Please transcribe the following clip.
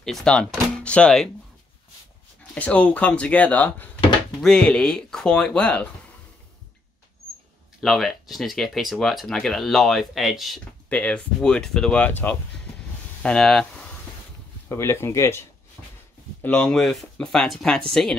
It's done. So it's all come together really quite well. Love it. Just need to get a piece of worktop and I get that live edge bit of wood for the worktop, and we'll be looking good, along with my fancy pantsy seating.